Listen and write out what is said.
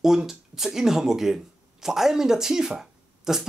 und zu inhomogen, vor allem in der Tiefe. Das